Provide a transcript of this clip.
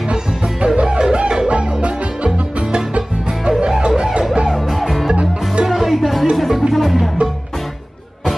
Suena la guitarra, dice, se escucha la guitarra.